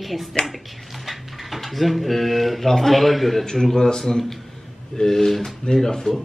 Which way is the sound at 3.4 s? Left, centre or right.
Centre.